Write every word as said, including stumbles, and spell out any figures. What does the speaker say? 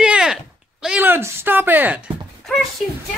Shit! Leland, stop it! Curse you,